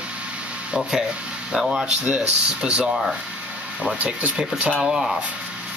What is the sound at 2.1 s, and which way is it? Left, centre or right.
Speech, right.